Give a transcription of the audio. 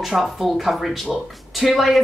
Ultra full coverage look. Two layers.